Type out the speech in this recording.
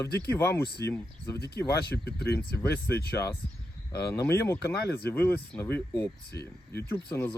Завдяки вам усім, завдяки вашій підтримці весь цей час на моєму каналі з'явились нові опції. YouTube це називає.